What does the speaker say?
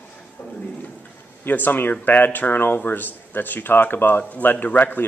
From the media. You had some of your bad turnovers that you talk about led directly